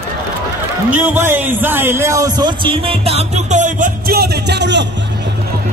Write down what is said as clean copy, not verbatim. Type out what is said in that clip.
Như vậy giải lèo số 98 chúng tôi vẫn chưa thể trao được.